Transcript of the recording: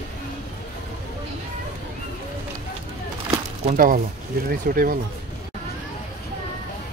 কোনটা ভালো? যেটা নিচ্ছি ওটাই ভালো।